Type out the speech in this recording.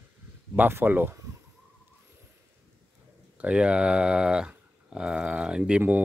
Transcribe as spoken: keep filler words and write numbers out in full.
Buffalo. Kaya uh, hindi mo.